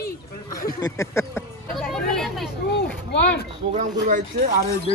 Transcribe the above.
Programme করবা আইছে আর।